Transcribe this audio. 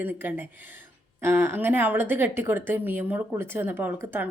നിൽക്കണ്ടേ. അങ്ങനെ അവളത് കെട്ടിക്കൊടുത്ത് മിയമോൾ കുളിച്ച് വന്നപ്പോൾ അവൾക്ക്.